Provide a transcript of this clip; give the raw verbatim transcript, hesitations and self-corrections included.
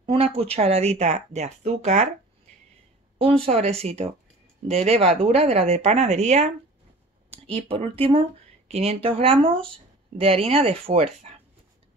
Una cucharadita de azúcar, un sobrecito de levadura de la de panadería y por último quinientos gramos de harina de fuerza.